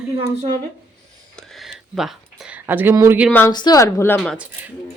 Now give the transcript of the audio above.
মাংস হবে। বাহ, আজকে মুরগির মাংস আর ভোলা মাছ।